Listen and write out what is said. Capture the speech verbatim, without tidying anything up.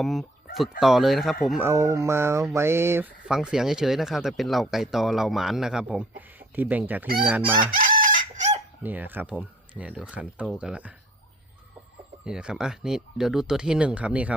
ฝึกต่อเลยนะครับ ผมเอามาไว้ฟังเสียงเฉยๆนะครับ แต่เป็นเหล่าไก่ต่อเหล่าหมานนะครับ ผมที่แบ่งจากทีมงานมา เนี่ยครับผมเนี่ยดูขันโตกันละ นี่นะครับอ่ะนี่เดี๋ยวดูตัวที่หนึ่งครับนี่ครับ